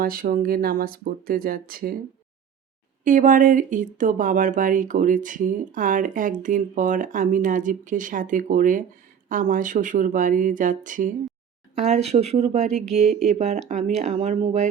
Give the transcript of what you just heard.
আমার সঙ্গে নামাজ পড়তে যাচ্ছে। এবারের ঈদ তো বাবার বাড়ি করেছি, আর একদিন পর আমি নাজিবকে সাথে করে আমার শ্বশুর বাড়ি যাচ্ছি। আর শ্বশুর বাড়ি গিয়ে এবার আমি আমার মোবাইল।